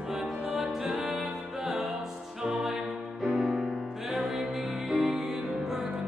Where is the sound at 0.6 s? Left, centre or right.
Centre.